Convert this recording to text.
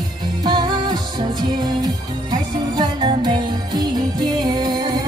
把手牵，开心快乐每一天。